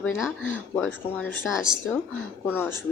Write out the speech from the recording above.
না, বয়স্ক মানুষরা আসলেও কোনো অসুবিধা।